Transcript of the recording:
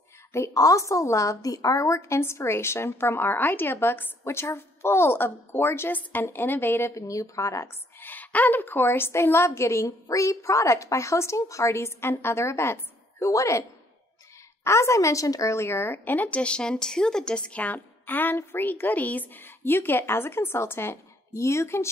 They also love the artwork inspiration from our idea books, which are full of gorgeous and innovative new products. And of course, they love getting free product by hosting parties and other events. Who wouldn't? As I mentioned earlier, in addition to the discount and free goodies you get as a consultant, you can